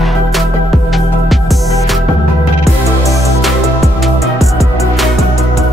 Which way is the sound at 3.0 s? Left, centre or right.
Centre.